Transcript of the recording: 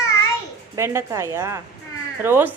బెండకాయ రోజు.